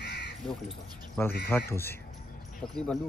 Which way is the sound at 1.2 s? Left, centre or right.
Centre.